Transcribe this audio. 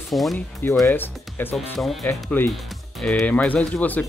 iPhone iOS essa opção AirPlay. Mas antes de você